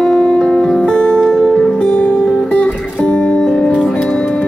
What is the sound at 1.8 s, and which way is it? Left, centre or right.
Music, left.